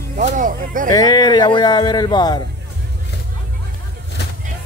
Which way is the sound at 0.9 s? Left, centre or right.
Centre.